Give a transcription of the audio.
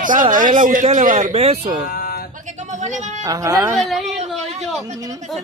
Él a usted le va a dar besos. Porque como vos le vas a dar Ajá. Elegir, no yo.